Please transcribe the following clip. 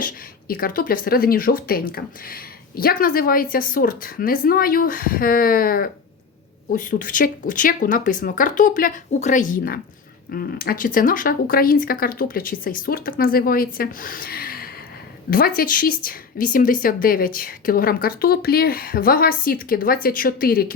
І картопля всередині жовтенька. Як називається сорт, не знаю. Ось тут в чеку написано "картопля Україна". А чи це наша українська картопля, чи цей сорт так називається? 26,89 кг картоплі, вага сітки 24.